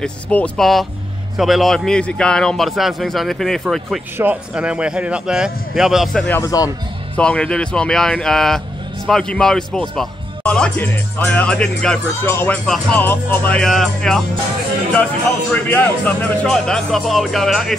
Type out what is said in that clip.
It's a sports bar. It's got a bit of live music going on by the sounds of things. I'm nipping here for a quick shot and then we're heading up there. I've sent the others on, so I'm going to do this one on my own. Smoky Mo's Sports Bar. I like it here. I didn't go for a shot. I went for half of a Joseph Holt's Ruby Ale, so I've never tried that, so I thought I would go with that.